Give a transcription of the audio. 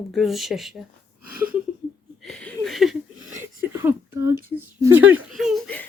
Gözü şaşı. Sen aptal çizsin.